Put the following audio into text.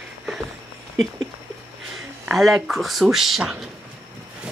À la course au chat.